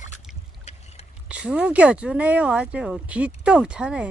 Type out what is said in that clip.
죽여주네요. 아주 기똥차네.